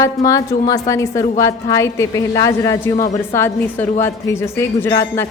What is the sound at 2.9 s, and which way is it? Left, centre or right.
Speech, left.